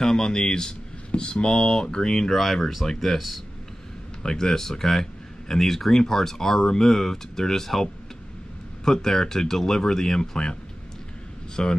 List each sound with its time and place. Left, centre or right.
0.0 s speech: left
2.3 s speech: centre
4.2 s speech: left
8.8 s speech: centre
11.6 s speech: left